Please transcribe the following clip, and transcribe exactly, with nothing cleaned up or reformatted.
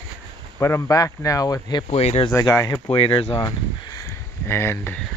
But I'm back now with hip waders. I got hip waders on, and